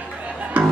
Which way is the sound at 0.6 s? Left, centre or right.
Right.